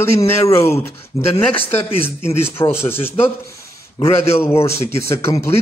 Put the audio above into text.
Narrowed. The next step is in this process is not gradual worsening, it's a complete.